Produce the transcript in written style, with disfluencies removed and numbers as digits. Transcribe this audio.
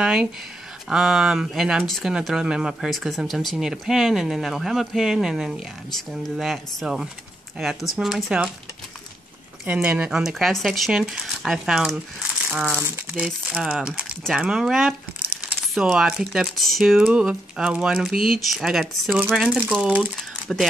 And I'm just gonna throw them in my purse because sometimes you need a pen and then I don't have a pen, and then yeah, I'm just gonna do that. So I got those for myself. And then on the craft section, I found this diamond wrap. So I picked up two, one of each. I got the silver and the gold, but they